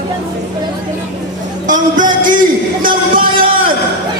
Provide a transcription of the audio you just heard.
Ang Becky ng Bayan!